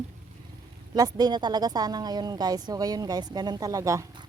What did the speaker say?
Last day na talaga sana ngayon, guys. So ngayon, guys, ganun talaga.